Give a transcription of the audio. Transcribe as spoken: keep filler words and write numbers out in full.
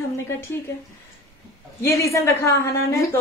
हमने कहा ठीक है, ये रीजन रखा आहना ने। तो।